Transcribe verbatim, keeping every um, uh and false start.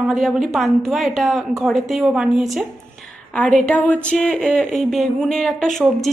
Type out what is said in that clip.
বাঙালিরা বলি পান্তুয়া, এটা ঘরেতেই ও বানিয়েছে। আর এটা হচ্ছে এই বেগুনের একটা সবজি।